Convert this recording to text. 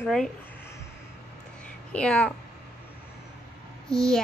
Right? Yeah. Yeah.